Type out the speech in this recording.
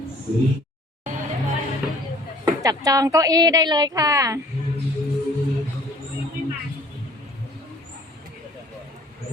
จับจองเก้าอี้ได้เลยค่ะ